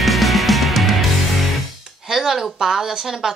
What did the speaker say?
Hej allihopa, jag känner bara.